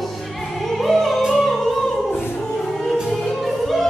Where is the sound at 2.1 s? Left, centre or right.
Left.